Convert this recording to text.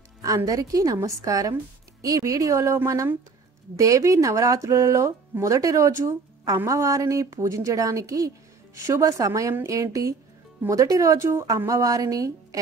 అందరికీ నమస్కారం. ఈ వీడియోలో మనం దేవీ నవరాత్రులలో మొదటి రోజు అమ్మవారిని పూజించడానికి శుభ సమయం ఏంటి, మొదటి రోజు అమ్మవారిని